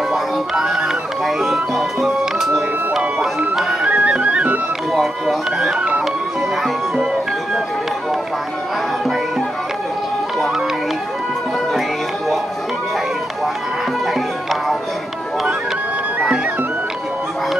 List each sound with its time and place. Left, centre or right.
0.1 s music: centre
3.9 s music: right
4.9 s speech: centre
14.1 s music: centre